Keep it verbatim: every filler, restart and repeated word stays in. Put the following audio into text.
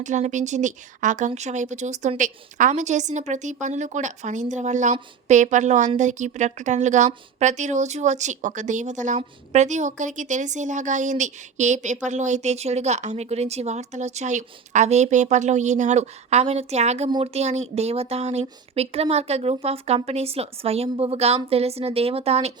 అనిపించింది ఆకాంక్ష వైపు చూస్తుంటే. ఆమె చేసిన ప్రతి పనులు కూడా ఫణీంద్ర వల్ల పేపర్లో అందరికీ ప్రకటనలుగా ప్రతిరోజు వచ్చి ఒక దేవతలా ప్రతి ఒక్కరికి తెలిసేలాగా అయింది. ఏ పేపర్లో అయితే చెడుగా ఆమె గురించి వార్తలు వచ్చాయి, అవే పేపర్లో ఈనాడు ఆమెను త్యాగమూర్తి అని, దేవత అని, విక్రమార్క గ్రూప్ ఆఫ్ కంపెనీస్లో స్వయంభువుగా తెలిసిన దేవత అని.